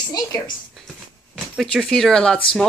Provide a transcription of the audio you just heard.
Sneakers. But your feet are a lot smaller.